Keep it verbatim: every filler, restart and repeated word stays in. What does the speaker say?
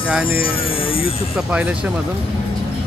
Yani YouTube'da paylaşamadım.